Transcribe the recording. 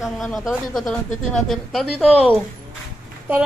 Ang ano, tara dito, tara, titingnan natin. Tara dito! Tara.